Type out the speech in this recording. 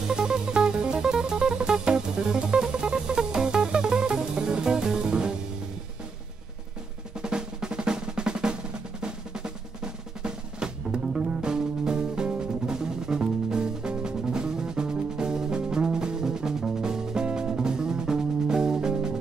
(no speech)